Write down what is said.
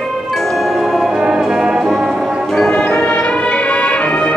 (no speech)